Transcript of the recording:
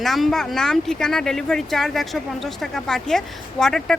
নাম, ঠিকানা, delivery charge 150 টাকা পাঠিয়ে অর্ডারটা।